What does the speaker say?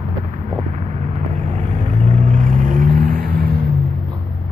(no speech)